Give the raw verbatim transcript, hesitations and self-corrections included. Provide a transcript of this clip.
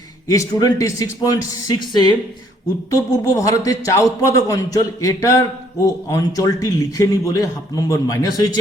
এই স্টুডেন্টটি six point সিক্সে উত্তর পূর্ব ভারতের চা উৎপাদক অঞ্চল, এটার ও অঞ্চলটি লিখেনি বলে হাফ নম্বর মাইনাস হয়েছে।